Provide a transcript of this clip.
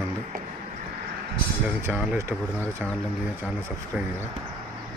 ഉണ്ട്. എല്ലാവരും ചാനൽ ഇഷ്ടപ്പെടുന്നവർ ചാനൽ എന്ത് ചെയ്യുക, ചാനൽ സബ്സ്ക്രൈബ് ചെയ്യുക.